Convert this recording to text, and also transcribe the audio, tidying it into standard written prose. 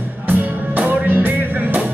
Vor den Besen.